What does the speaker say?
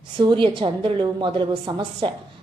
సూర్య చంద్రులు మొదలగు సమస్త.